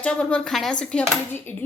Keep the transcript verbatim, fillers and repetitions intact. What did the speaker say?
त्याच्याबरोबर खाण्यासाठी आपली जी इडली.